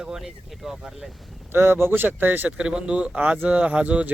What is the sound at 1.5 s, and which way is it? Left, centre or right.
Speech, right.